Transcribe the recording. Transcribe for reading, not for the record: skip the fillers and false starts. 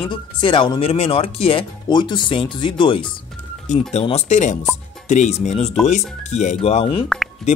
Será o número menor, que é 802. Então, nós teremos 3 menos 2, que é igual a 1.